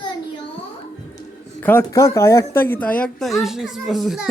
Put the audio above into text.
Dönüyor. Kalk kalk, ayakta git, ayakta eşek sıpası.